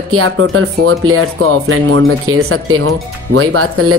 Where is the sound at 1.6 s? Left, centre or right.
Right.